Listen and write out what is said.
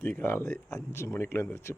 அதிகாலை 5 மணிக்குள்ள எழுந்திரிச்சு.